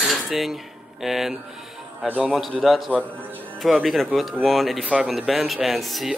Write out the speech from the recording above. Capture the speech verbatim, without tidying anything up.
Resting, and I don't want to do that, so I'm probably gonna put one eighty-five on the bench and see.